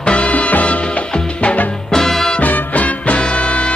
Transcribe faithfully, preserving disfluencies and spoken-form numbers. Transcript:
(no speech)